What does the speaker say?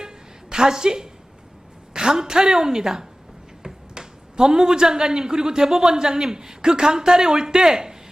다시 강탈해 옵니다. 법무부 장관님 그리고 대법원장님, 그 강탈해 올 때